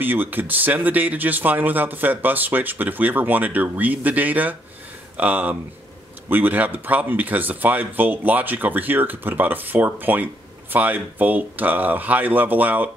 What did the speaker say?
It could send the data just fine without the FETbus switch, but if we ever wanted to read the data, we would have the problem because the 5 volt logic over here could put about a 4.5 volt high level out.